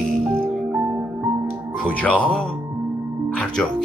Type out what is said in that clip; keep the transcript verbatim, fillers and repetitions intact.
کجا؟ هر جا.